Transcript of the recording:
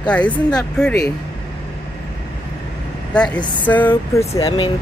Guys, isn't that pretty? That is so pretty. I mean,